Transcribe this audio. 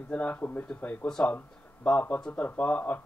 जनाको मृत्यु भएको छ। बा 75 प।